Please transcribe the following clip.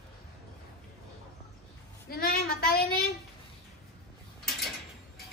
លីណាមកទៅឯណា។